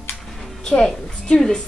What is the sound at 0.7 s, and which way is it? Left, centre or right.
Speech, left.